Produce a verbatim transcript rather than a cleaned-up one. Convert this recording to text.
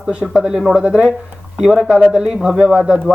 ವಾಸ್ತುಶಿಲ್ಪದಲ್ಲಿ ನೋಡೋದಾದ್ರೆ ಇವರ ಕಾಲದಲ್ಲಿ ಭವ್ಯವಾದ.